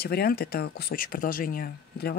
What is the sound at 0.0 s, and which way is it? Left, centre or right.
Speech, left.